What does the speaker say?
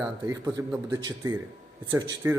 Їх потрібно буде 4. І це в 4.